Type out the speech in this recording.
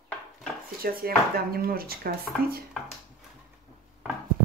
Сейчас я ему дам немножечко остыть.